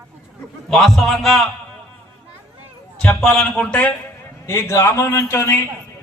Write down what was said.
వాస్తవంగా చెప్పాలనుకుంటే ఈ గ్రామం నుంచొని.